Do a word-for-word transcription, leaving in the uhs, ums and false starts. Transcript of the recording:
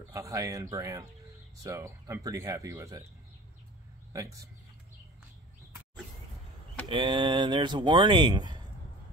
A high-end brand, so I'm pretty happy with it. Thanks. And there's a warning.